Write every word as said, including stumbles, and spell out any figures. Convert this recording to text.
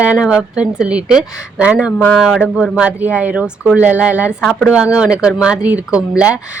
வேணாம் வைப்பேன்னு சொல்லிட்டு, வேணாம்மா உடம்பு ஒரு மாதிரி ஆயிரும், ஸ்கூல்லலாம் எல்லோரும் சாப்பிடுவாங்க, உனக்கு ஒரு மாதிரி இருக்கும்ல